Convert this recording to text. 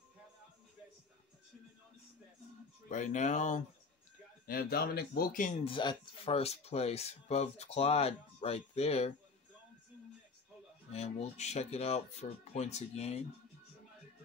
Right now, and Dominique Wilkins at first place, above Clyde right there. And we'll check it out for points a game.